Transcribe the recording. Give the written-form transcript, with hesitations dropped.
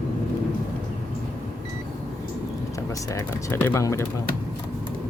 จับกระแสก่อนใช้ได้บ้างไม่ได้บ้าง